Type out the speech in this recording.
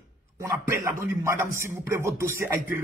On appelle la douane, on dit, madame, s'il vous plaît, votre dossier a été